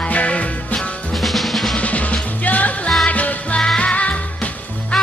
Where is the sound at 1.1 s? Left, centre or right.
Centre.